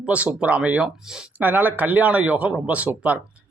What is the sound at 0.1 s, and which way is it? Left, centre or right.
Speech, right.